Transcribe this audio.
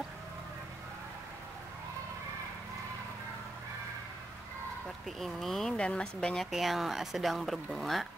Seperti ini, dan masih banyak yang sedang berbunga.